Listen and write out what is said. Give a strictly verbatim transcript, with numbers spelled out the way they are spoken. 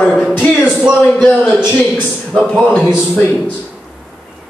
Tears flowing down her cheeks upon his feet.